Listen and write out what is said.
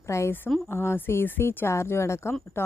പ്രൈസും CC ചാർജും അടക്കം.